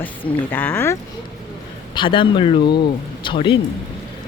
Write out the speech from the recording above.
같습니다. 바닷물로 절인.